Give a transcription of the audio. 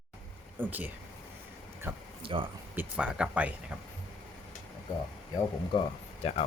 โอเค ครับก็ปิดฝากลับไปนะครับ แล้วก็เดี๋ยวผมก็จะเอา